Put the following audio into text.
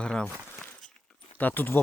Та тут.